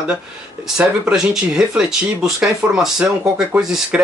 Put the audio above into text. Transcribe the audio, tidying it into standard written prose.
Serve pra gente refletir, buscar informação, qualquer coisa escreve.